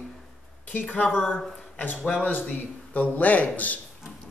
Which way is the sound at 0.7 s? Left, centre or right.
Left.